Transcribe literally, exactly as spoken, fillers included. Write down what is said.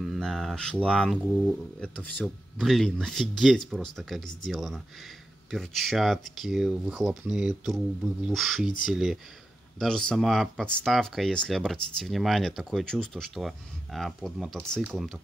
шлангу. Это все, блин, офигеть просто как сделано. Перчатки, выхлопные трубы, глушители. Даже сама подставка, если обратите внимание, такое чувство, что под мотоциклом.